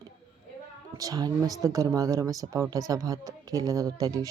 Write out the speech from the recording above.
छान मस्त गरमागरम असा पावट्याचा भात केला जातो त्या दिवशी.